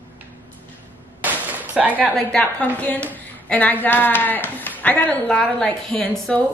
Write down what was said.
So I got like that pumpkin, and I got a lot of like hand soap.